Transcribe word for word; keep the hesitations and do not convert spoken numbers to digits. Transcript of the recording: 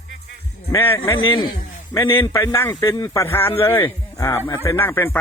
แม่แม่นินแม่นินไปนั่งเป็นประธานเลยอ่าไปนั่งเป็นประ